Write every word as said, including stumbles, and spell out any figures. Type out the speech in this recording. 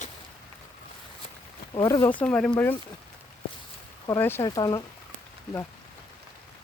ഓരോ ദിവസം വരുമ്പോഴും കുറേശ്ശായിട്ടാണ് ഇതാ.